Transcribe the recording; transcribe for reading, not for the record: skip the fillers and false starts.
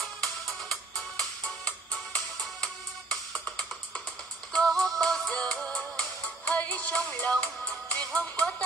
Có bao giờ thấy trong lòng chuyện hôm qua.